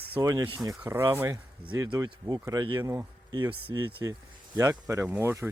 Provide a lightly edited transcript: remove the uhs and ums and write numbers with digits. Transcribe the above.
Сонячні храми зійдуть в Україну і в світі, як переможуть.